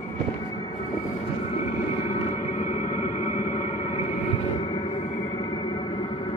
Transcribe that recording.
(no speech)